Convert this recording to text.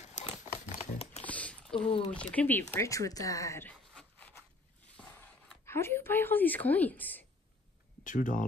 Okay. Ooh, you can be rich with that. How do you buy all these coins? $2.